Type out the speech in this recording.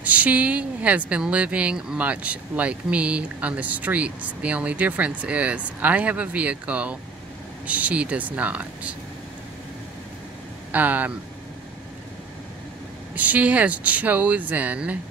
She has been living much like me on the streets. The only difference is I have a vehicle, she does not. She has chosen